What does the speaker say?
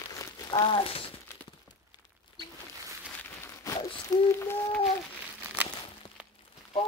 Ash. Ashtina.